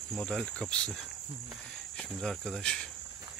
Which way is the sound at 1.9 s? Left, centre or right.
Centre.